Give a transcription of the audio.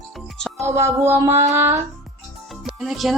সব বাবু আমার। খেয়ে।